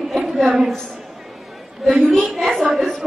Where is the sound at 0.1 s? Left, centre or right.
Centre.